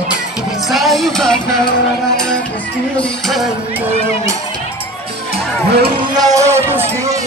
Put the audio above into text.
Inside you, my girl, I am this beautiful. Hey, I am this.